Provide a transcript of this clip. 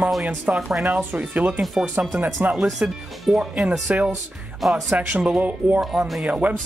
Marley in stock right now, so if you're looking for something that's not listed or in the sales section below or on the website.